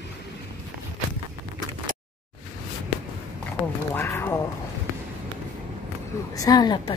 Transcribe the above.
Wow. Sala pa.